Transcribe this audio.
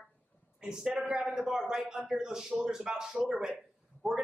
Instead of grabbing the bar right under those shoulders, about shoulder width, we're going